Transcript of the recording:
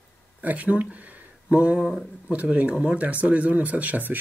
اکنون ما مطابق این آمار در سال 1966.